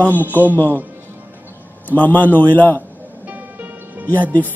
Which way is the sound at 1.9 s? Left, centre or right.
Left.